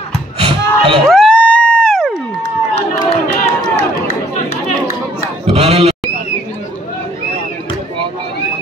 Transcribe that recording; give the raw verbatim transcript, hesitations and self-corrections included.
Hello. Rural.